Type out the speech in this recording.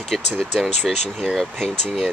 Get to the demonstration here of painting it.